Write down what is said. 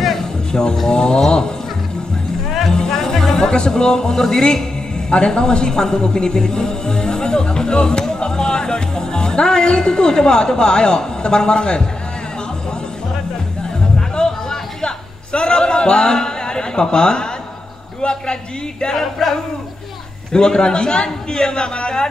Masya Allah. Oke, sebelum undur diri, ada yang tahu nggak sih pantun Upin Ipin itu? Nah, yang itu tuh, coba, coba, ayo kita bareng-bareng guys. 1, 2, 3. Sarapan, papan, dua keranji dalam perahu. Dua keranji. Dia makan.